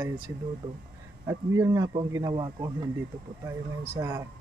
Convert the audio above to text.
Si Dodong. At yun nga po ang ginawa ko. Nandito po tayo ngayon sa